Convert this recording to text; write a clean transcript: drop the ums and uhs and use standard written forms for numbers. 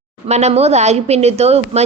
మనము రాగి పిండితో ఉప్మా.